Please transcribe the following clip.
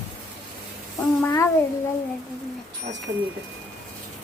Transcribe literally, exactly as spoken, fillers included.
உங்க மாவு இல்லை. வாஷ் பண்ணிடு.